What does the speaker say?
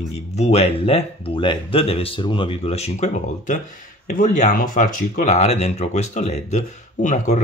Quindi VL, VLED, deve essere 1,5 volt e vogliamo far circolare dentro questo LED una corrente.